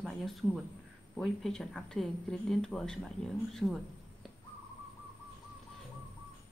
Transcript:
ស្បែកយើងស្ងួត ព្រោះភាគច្រើន active ingredient ធ្វើឲ្យស្បែកយើងស្ងួត។